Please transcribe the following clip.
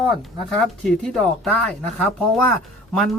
อนนะครับ ฉีดที่ดอกได้นะครับ เพราะว่ามัน